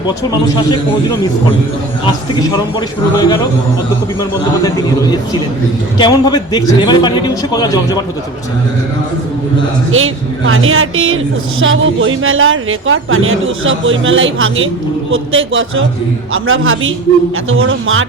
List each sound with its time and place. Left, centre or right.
3.2 s a man's voice: centre
6.0 s a man's voice: centre
9.9 s a woman's voice: right